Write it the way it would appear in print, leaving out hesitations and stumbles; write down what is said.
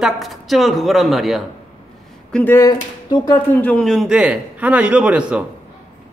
딱 특정한 그거란 말이야. 근데 똑같은 종류인데 하나 잃어버렸어.